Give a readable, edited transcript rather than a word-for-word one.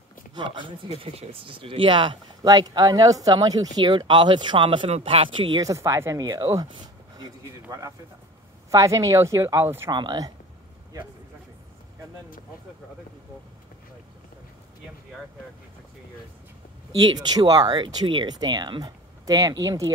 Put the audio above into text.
Well, I'm gonna take a picture. It's just ridiculous. Yeah. Like, I know someone who healed all his trauma from the past 2 years with 5-MeO. You did what after that? 5-MeO healed all his trauma. Yes, exactly. And then also for other people, like just like EMDR therapy for 2 years. 2 years, damn. Damn, EMDR.